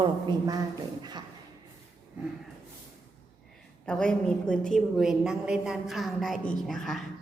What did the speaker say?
ดีมากเลยนะคะ เราก็ยังมีพื้นที่บริเวณนั่งเล่นด้านข้างได้อีกนะคะ